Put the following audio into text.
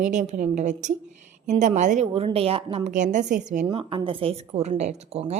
Medium ஃப்ளேமில் வச்சு இந்த மாதிரி உருண்டையாக நமக்கு எந்த சைஸ் வேணுமோ அந்த சைஸ்க்கு உருண்டை எடுத்துக்கோங்க.